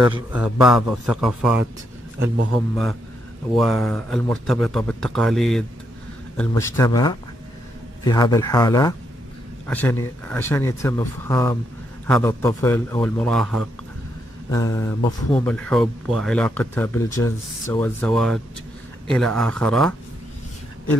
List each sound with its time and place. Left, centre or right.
0.0 s speech: centre
2.1 s a man's voice: right
2.7 s speech: centre